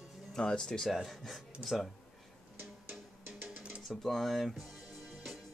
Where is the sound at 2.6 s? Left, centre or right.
Centre.